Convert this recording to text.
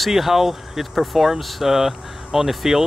See how it performs on the field.